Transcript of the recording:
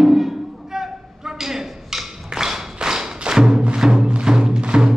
Clap your hands.